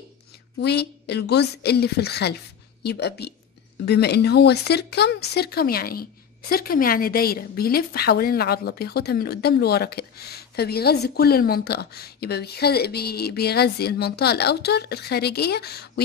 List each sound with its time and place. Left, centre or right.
0.6 s a woman's voice: left